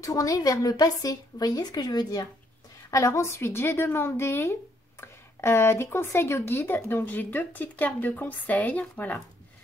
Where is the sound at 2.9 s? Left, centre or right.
Left.